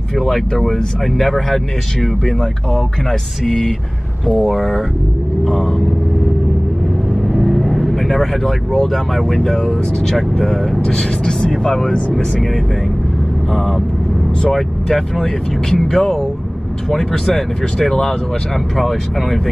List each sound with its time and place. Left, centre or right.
0.2 s speech: centre
3.4 s speech: centre
5.4 s speech: left
7.2 s speech: centre
10.8 s speech: left
13.5 s speech: centre